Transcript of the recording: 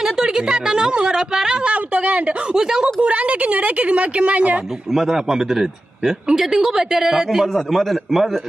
Onye torigi tata na omogoro para iga abwo togende, gose ngokura ande ekenyoro ekegima kemanye. Abanto, omanyete nakwambeterereti, eh? Inche tinkobeterereti. Takombwata sati, omanyete